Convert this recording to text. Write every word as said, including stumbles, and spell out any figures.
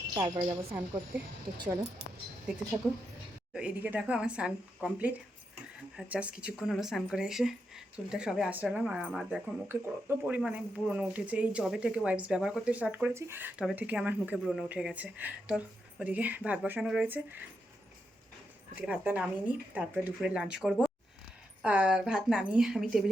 তারপরে যাবো স্নান করতে। তো চলো দেখতে থাকো। তো এদিকে দেখো আমার স্নান কমপ্লিট, আর জাস্ট কিছুক্ষণ হলো স্নান করে এসে চুলটা সবে আঁচড়ালাম। আর আমার দেখো মুখে কত পরিমাণে ব্রণ উঠেছে। এই যবে থেকে ওয়াইপস ব্যবহার করতে স্টার্ট করেছি তবে থেকে আমার মুখে ব্রণ উঠে গেছে। তো ওদিকে ভাত বসানো রয়েছে, ওদিকে ভাতটা নামিয়ে নিই, তারপরে দুপুরে লাঞ্চ করবো। আর ভাত নামিয়ে আমি টেবিল।